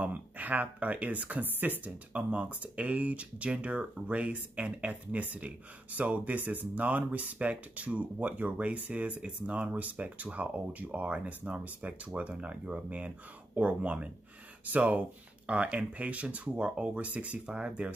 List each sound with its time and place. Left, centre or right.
0.0 s speech: right
2.1 s speech: right